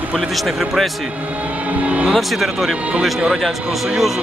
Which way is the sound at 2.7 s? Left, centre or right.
Right.